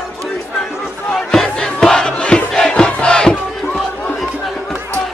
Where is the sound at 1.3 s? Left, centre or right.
Centre.